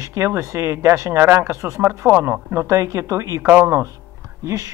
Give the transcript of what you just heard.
Iškėlusi dešinę ranką su smartfonu, nutaikytu į kalnus. Jis.